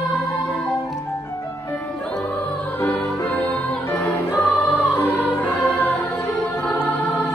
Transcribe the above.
And all around you.